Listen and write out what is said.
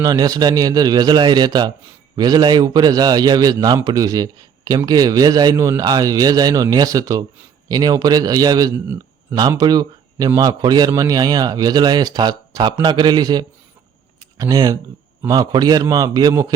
નેસડાની અંદર વેજલાઈ રહેતા. વેજલાઈ ઉપર જ આ અયાવેજ નામ પડ્યું છે, કેમ કે વેજ આઈનું આ વેજ આઈનો નેસ હતો, એને ઉપર જ અયાવેજ નામ પડ્યું. ને માં ખોડિયારમાંની અહીંયા વેજલાએ સ્થાપના કરેલી છે અને માં ખોડિયારમાં બે મુખે.